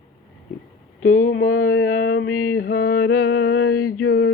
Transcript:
তোমায় আমি হারাই।